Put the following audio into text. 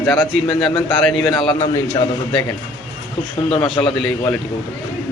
যারা চিনবেন জানবেন তারাই নিবেন, আল্লাহর নাম নিয়ে ইনশাআল্লাহ। দর্শক দেখেন খুব সুন্দর মাশাআল্লাহ দিলে এই কোয়ালিটি কবুতর।